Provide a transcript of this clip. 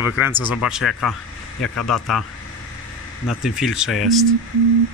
Wykręcę, zobaczę, jaka data na tym filtrze jest.